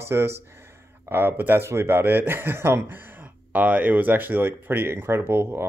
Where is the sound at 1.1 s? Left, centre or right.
Right.